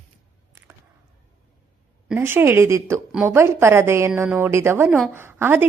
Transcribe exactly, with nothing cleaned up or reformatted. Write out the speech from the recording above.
ನಶೆ ಇಳಿದಿತ್ತು. ಮೊಬೈಲ್ ಪರದೆಯನ್ನು ನೋಡಿದವನು ಆದಿ.